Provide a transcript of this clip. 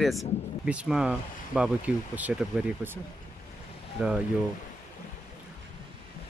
बिचमा बार्बिक्यूको सेटअप गरिएको छ र यो।